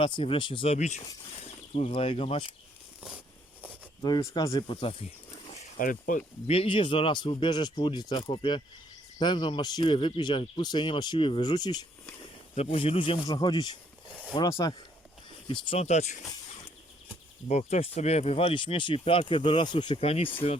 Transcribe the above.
W lesie zrobić, kurwa jego mać, to już każdy potrafi. Ale idziesz do lasu, bierzesz pół litra, chłopie, pełną masz siły wypić, a pustej nie masz siły wyrzucić, to później ludzie muszą chodzić po lasach i sprzątać, bo ktoś sobie wywali śmieci, pralkę do lasu czy kanistry. No.